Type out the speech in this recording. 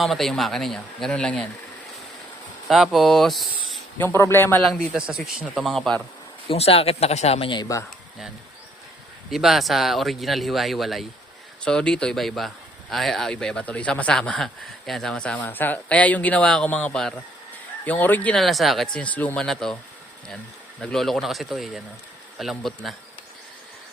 Mamamatay yung makina niya. Ganun lang yan. Tapos, yung problema lang dito sa switch na to, mga par, yung socket na kasama niya iba. Yan. 'Di ba sa original hiwa-hiwalay? So dito iba-iba. Ay, iba-iba tuloy. Sama-sama. Yan, sama-sama. Kaya yung ginawa ko, mga par, yung original na socket, since luma na to, yan, naglolo ko na kasi to eh, yan, oh. Palambot na.